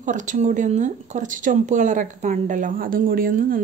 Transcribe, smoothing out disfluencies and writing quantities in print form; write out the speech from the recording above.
കുറച്ചും കൂടി ഒന്ന് കുറച്ച് ചുമപ്പ് കളറൊക്കെ കാണണ്ടല്ലോ, അതും കൂടി ഒന്ന്.